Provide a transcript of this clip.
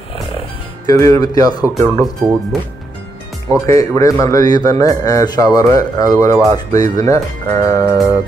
ചെറിയൊരു വ്യത്യാസമൊക്കെ ഉണ്ടെന്ന് തോന്നുന്നു. ഓക്കെ, ഇവിടെ നല്ല രീതിയിൽ തന്നെ ഷവറ്, അതുപോലെ വാഷ് ബേസിന്.